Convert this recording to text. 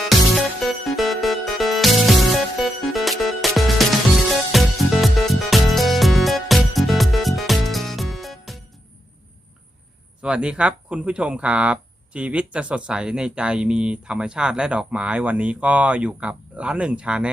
สวัสดีครับคุณผู้ชมครับ ชีวิตจะสดใสในใจมีธรรมชาติและดอกไม้วันนี้ก็อยู่กับร้านหนึ่งชาแน